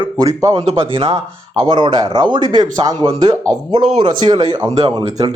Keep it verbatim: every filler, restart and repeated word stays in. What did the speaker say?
குறிப்பாக வந்து பார்த்தீங்கன்னா அவரோட ரவுடி பேப் சாங் வந்து அவ்வளோ ரசிகர்களை வந்து அவங்களுக்கு திரட்டி.